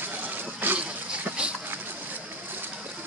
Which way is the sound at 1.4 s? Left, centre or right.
Right.